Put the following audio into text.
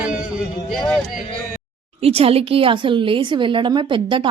ఈ చలికి అసలు లేచి వెళ్ళడమే పెద్ద.